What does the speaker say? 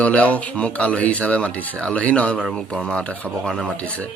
হ'লেও মোক আলহী হিচাপে মাতিছে। আলহী নহয় বাৰু, মোক বৰমাহঁতে খাবৰ কাৰণে মাতিছে।